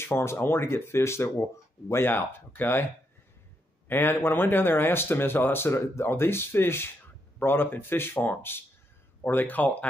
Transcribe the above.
Farms. I wanted to get fish that were way out, okay? And when I went down there, I asked them, I said, are these fish brought up in fish farms, or are they caught